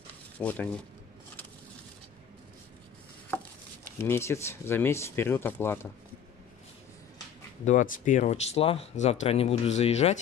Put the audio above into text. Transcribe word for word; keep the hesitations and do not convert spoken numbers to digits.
Вот они. Месяц, за месяц вперед оплата. двадцать первого числа. Завтра они будут заезжать.